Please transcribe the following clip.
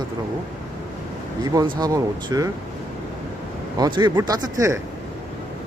하더라고. 2번, 4번 5층. 아, 저기 물 따뜻해.